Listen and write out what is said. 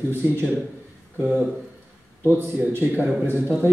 Fiu sincer că toți cei care au prezentat aici.